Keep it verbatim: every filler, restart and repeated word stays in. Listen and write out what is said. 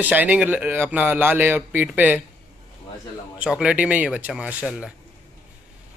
Shining अपना लाल है और पीठ पे है। माशाल्लाह। चॉकलेटी में ही है बच्चा माशाल्लाह।